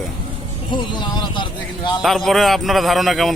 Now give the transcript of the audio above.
ওজন আমরা তার দেখিনি। তারপরে আপনারা ধারণা কেমন?